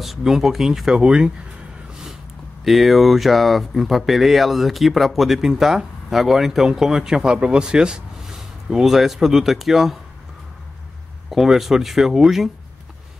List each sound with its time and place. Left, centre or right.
0.0 s speech: centre
2.6 s speech: centre
11.2 s speech: centre